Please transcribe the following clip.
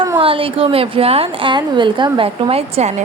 আসসালামু আলাইকুম everyone and welcome back to my channel.